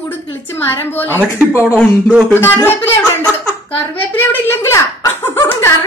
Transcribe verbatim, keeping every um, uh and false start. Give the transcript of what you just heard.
മൂടും കിളിച്ച് മരം പോലെ. അതൊക്കെ ഇപ്പൊ അവിടെ ഉണ്ടോ? കറിവേപ്പില എവിടെ ഉണ്ട്? കറിവേപ്പില എവിടെ ഇല്ലെങ്കിലാ.